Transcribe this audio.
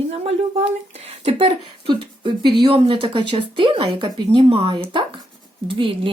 Намалювали. Тепер тут підйомна така частина, яка піднімає, так? Дві лінії.